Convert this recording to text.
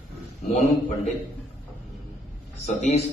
Monu Pandit, Satish.